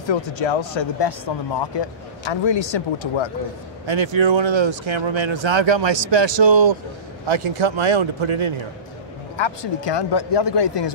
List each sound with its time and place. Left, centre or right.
0.1 s speech: left
3.8 s speech: right
9.4 s speech: left